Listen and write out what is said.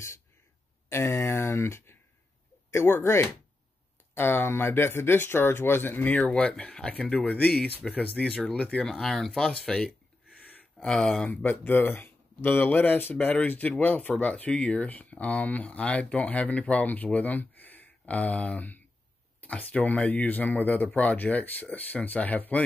And it worked great. My depth of discharge wasn't near what I can do with these because these are lithium iron phosphate. But the lead acid batteries did well for about 2 years. I don't have any problems with them. I still may use them with other projects since I have plenty.